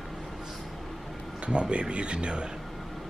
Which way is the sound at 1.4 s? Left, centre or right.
Right.